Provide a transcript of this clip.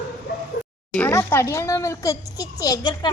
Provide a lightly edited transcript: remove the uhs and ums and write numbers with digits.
ಅಣ್ಣ ತಡಿಯಣ್ಣ, ಮೇಲೆ ಕಚ್ ಕಿಚ್ಚಿ ಎಗ್ಗರ್ಕ.